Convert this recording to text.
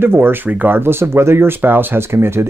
Divorce regardless of whether your spouse has committed